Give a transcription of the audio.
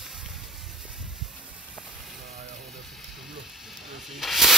Nej, hun er for fuld. Det er fint.